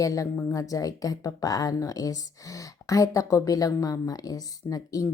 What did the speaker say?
Lang mga jay, kahit papaano is kahit ako bilang mama is nag